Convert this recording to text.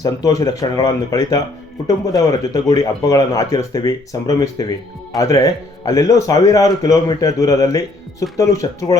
ಸಂತೋಷದ ಕ್ಷಣಗಳನ್ನು ಕಳೀತಾ ಕುಟುಂಬದವರ ಜೊತೆಗೂಡಿ ಹಬ್ಬಗಳನ್ನು ಆಚರಿಸ್ತೀವಿ, ಸಂಭ್ರಮಿಸ್ತೀವಿ. ಆದರೆ ಅಲ್ಲೆಲ್ಲೋ ಸಾವಿರಾರು ಕಿಲೋಮೀಟರ್ ದೂರದಲ್ಲಿ ಸುತ್ತಲೂ ಶತ್ರುಗಳ.